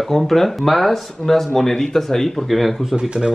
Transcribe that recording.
Compra, más unas moneditas ahí, porque vean, justo aquí tenemos